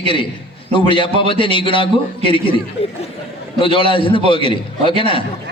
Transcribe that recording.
కిరి. నువ్వు ఇప్పుడు చెప్పకపోతే నీకు నాకు కిరికిరి, నువ్వు చూడాల్సింది పోకిరి. ఓకేనా?